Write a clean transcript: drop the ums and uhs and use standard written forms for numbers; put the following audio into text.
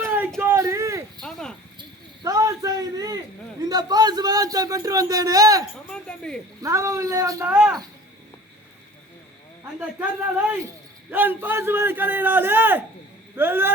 கோரி ஆமா. தான் செய்து இந்த பாசுபதத்தை பெற்று வந்தேனே. ஆமா தம்பி. ஞாபகம் இல்லை அண்ணா? அந்த கர்ணனை என் பாசுபத கலையினாலே.